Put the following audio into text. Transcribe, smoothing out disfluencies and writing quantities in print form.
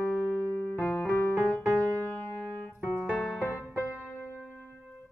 (no speech)